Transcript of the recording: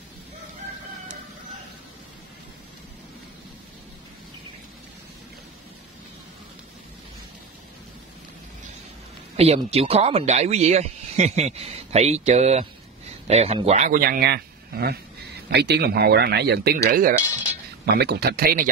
Bây giờ mình chịu khó mình đợi quý vị ơi. Thấy chưa? Đây là thành quả của Nhân nha. Mấy tiếng đồng hồ rồi đó, nãy giờ tiếng rưỡi rồi đó. Mà mấy cục thịt thấy nó.